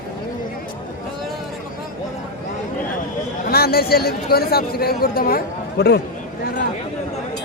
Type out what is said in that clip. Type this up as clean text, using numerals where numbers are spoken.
అన్న, అందరు చెల్లించుకొని సబ్స్క్రైబ్ కొడతామా? కొట్టు.